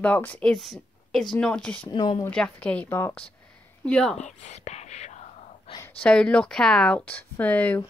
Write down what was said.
Box is not just normal Jaffa Cake box. Yeah. It's special. So look out for.